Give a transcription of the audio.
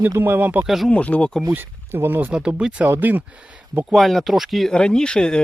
Думаю, вам покажу, можливо, комусь воно знадобиться. Один буквально трошки раніше.